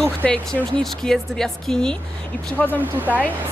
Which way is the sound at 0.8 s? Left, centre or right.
Centre.